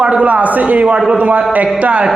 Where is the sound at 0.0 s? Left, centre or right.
Right.